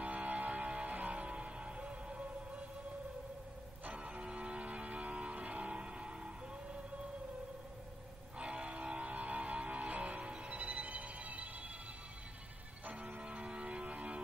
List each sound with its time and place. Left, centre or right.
0.0 s music: right
3.8 s music: right
4.3 s vehicle: right
8.4 s music: right
12.8 s music: right